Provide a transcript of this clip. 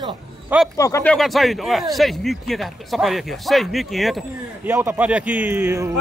Opa, cadê o gato saído? Olha, 6.500 essa parede aqui, ó. 6.500. E a outra parede aqui,